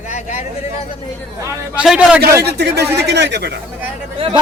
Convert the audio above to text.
সেইটা রাখবেন। গাড়িটার থেকে বেশি কিনা এটা বেটা।